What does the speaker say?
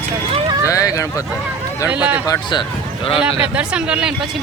જય ગણપતિ, ગણપતિ ફાટસર. પેલા આપણે દર્શન કરી લઈને પછી.